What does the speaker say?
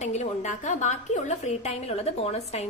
എങ്കിലും ഉണ്ടാക്കുക. ബാക്കിയുള്ള ഫ്രീ ടൈമിലുള്ളത് ബോണസ് ടൈം.